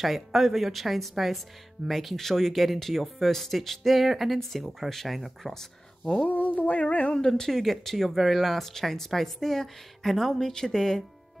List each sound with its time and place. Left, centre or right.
0.0 s speech: centre
5.5 s speech: centre
6.2 s a sound: left
7.2 s speech: centre